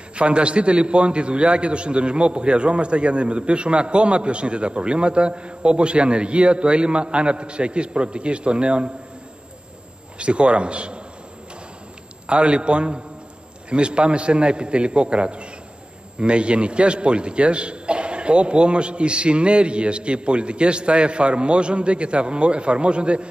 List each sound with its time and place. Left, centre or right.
0.1 s a man's voice: right
10.1 s a man's voice: right
12.3 s a man's voice: right